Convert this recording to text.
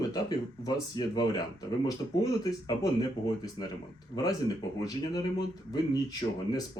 Етапі у вас є два варіанти. Ви можете погодитись або не погодитись на ремонт. В разі непогодження на ремонт ви нічого не сплачуєте.